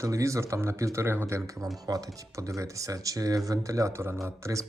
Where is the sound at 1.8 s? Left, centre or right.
Right.